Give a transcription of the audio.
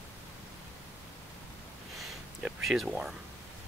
Yep, she's warm.